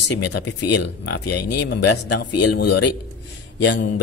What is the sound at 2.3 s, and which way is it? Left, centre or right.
Speech, left.